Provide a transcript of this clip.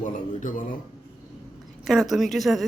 বানাবে, এটা বানাও। কেন, তুমি একটু সাজেস্ট।